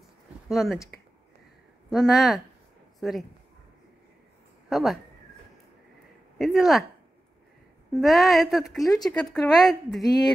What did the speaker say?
Луночка. Луна, смотри. Хоба. Видела? Да, этот ключик открывает дверь.